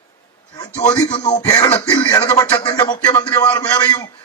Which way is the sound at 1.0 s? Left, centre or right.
Centre.